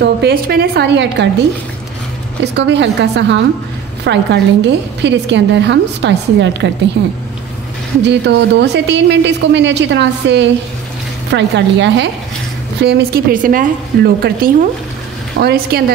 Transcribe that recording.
तो पेस्ट मैंने सारी ऐड कर दी, इसको भी हल्का सा हम फ्राई कर लेंगे, फिर इसके अंदर हम स्पाइसेस ऐड करते हैं जी। तो 2 से 3 मिनट इसको मैंने अच्छी तरह से फ्राई कर लिया है। फ्लेम इसकी फिर से मैं लो करती हूँ और इसके अंदर।